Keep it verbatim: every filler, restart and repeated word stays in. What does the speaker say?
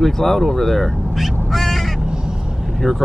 Cloud over there. And here.